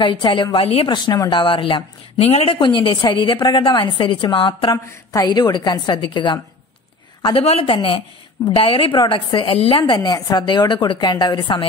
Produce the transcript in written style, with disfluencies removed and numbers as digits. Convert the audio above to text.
കഴിച്ചാലും വലിയ പ്രശ്നമുണ്ടാവാറില്ല. നിങ്ങളുടെ കുഞ്ഞിന്റെ ശരീരപ്രകൃതം അനുസരിച്ച് മാത്രം തൈര് കൊടുക്കാൻ ശ്രദ്ധിക്കുക. അതുപോലെ തന്നെ ഡയറി പ്രോഡക്ട്സ് എല്ലാം തന്നെ ശ്രദ്ധയോട് കൊടുക്കേണ്ട ഒരു സമയം.